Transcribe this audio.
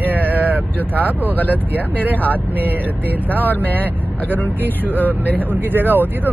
जो था वो गलत किया, मेरे हाथ में तेल था और मैं अगर उनकी जगह होती तो।